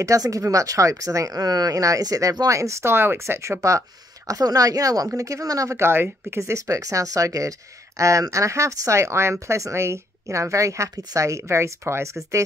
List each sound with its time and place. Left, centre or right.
0.0 s speech: right
4.3 s speech: right
5.8 s speech: right